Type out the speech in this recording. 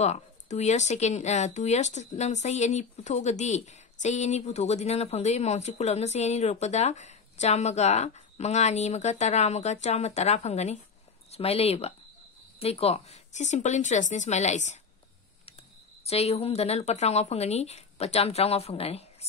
2 years, second 2 years ꯅꯪ ꯆꯍꯤ 2 ꯄꯨꯊꯣꯛꯑꯒꯗꯤ ꯅꯪꯅ ꯐꯪꯗꯣꯏ ꯑꯦꯃꯥꯎꯟꯠꯁꯤ ꯄꯨꯂꯞꯅ ꯆꯍꯤ 2 ꯂꯣꯏꯔꯛꯄꯗ 100ꯒ 5 2 ꯑꯃꯒ 10 ꯑꯃꯒ 110 ꯐꯪꯒꯅꯤ. ꯁꯨꯃꯥꯏꯅ ꯂꯩꯌꯦꯕ ꯂꯩꯀꯣ. ꯁꯤ ꯁꯤꯝꯄꯜ ꯏꯟꯇꯔꯦꯁꯅꯤ ꯁꯨꯃꯥꯏꯅ ꯂꯥꯛꯏꯁꯦ. ꯆꯍꯤ 3ꯗꯅ ꯂꯨꯄꯥ 15 ꯐꯪꯒꯅꯤ, ꯂꯨꯄꯥ 115 ꯐꯪꯒꯅꯤ.